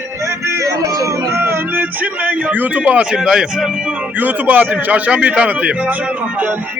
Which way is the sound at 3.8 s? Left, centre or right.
Right.